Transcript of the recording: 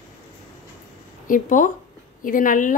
இப்போது இது நல்லா